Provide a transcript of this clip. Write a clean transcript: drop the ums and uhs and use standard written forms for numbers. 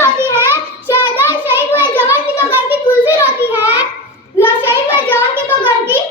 रोती है। शहीद हुए जवान की तो घर की तुलसी रोती है। शहीद हुए जवान की तो घर की।